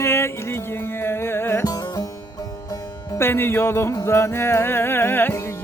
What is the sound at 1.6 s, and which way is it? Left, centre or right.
Music, left.